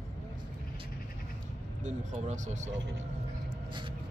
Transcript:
دل می‌خوام برم سرسرا بازی.